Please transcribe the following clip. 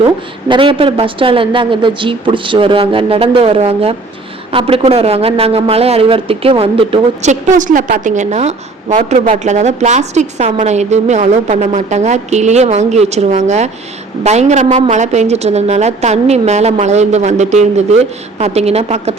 நிறைய பேர் பஸ் ஸ்டாண்ட்லேருந்து அங்கேருந்து ஜீப் பிடிச்சிட்டு வருவாங்க, நடந்து வருவாங்க, அப்படி கூட வருவாங்க. நாங்கள் மலை அடிவாரத்துக்கே வந்துட்டோம். செக் போஸ்ட்டில் பார்த்தீங்கன்னா வாட்டர் பாட்டில், அதாவது பிளாஸ்டிக் சாமானை எதுவுமே அலோவ் பண்ண மாட்டாங்க, கீழேயே வாங்கி வச்சுருவாங்க. பயங்கரமாக மழை பெஞ்சிட்டு இருந்ததுனால தண்ணி மேலே மழையிலேருந்து வந்துகிட்டே இருந்தது. பார்த்தீங்கன்னா பக்கத்தில்.